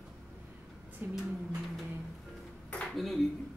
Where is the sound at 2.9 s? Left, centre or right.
Centre.